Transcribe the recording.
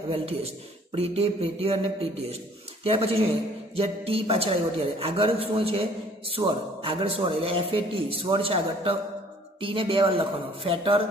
વેલ્થીએસ્ટ, pretty, પ્રીટીયર અને પ્રીટીએસ્ટ. ત્યાર પછી જોઈએ, જ્યાં ટી પાછળ આવ્યો ત્યારે આગળ શું હોય છે? સ્વર. આગળ સ્વર એટલે FAT, સ્વર છે આગળ, તો ટીને બે વાર લખવાનો, ફેટર.